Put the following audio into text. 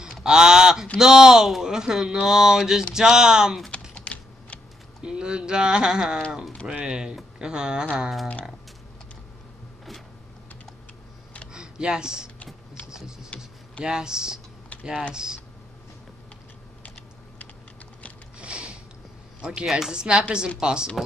Ah, no! No, just jump! Jump, break. Yes. Yes, yes, yes, yes, yes. Yes. Yes. Okay, guys, this map is impossible.